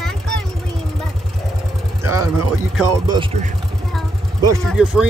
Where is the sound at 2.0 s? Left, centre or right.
Centre.